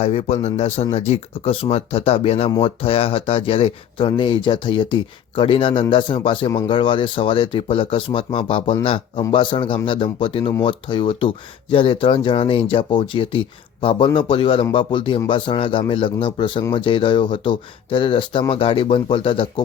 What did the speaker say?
Highway પર નંદાસણ નજીક અકસ્માત થતાં બેના મોત થયા હતા, જ્યારે ત્રણને ઈજા થઈ હતી. કડીના નંદાસણ પાસે મંગળવારે સવારે ટ્રિપલ અકસ્માતમાં ભાભરના અંબાસણ ગામના દંપતીનું મોત થયું હતું, જ્યારે ત્રણ જણાને ઈજા પહોંચી હતી. ભાભરનો પરિવાર અંબાપુરથી અંબાસણા ગામે લગ્ન પ્રસંગમાં જઈ રહ્યો હતો, ત્યારે રસ્તામાં ગાડી બંધ પડતા ધક્કો.